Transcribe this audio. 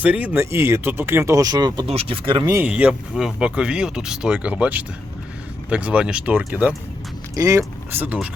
Це рідне, і тут, окрім того, що подушки в кермі, є в бокові, тут в стойках, бачите? Так звані шторки, да? І сидушка.